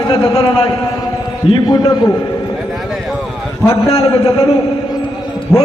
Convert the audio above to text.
జతలున్నాయి. ఈ పూటకు 14 జతలు.